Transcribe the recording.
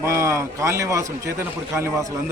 మా కాలనీ వాసులు, చైతన్యపురి కాలనీ వాసులు.